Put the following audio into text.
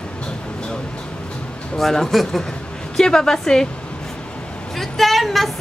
Voilà. Qui est pas passé? Je t'aime, ma.